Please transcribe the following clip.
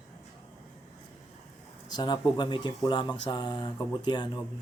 Sana po gamitin po lamang sa kabutihan, huwag.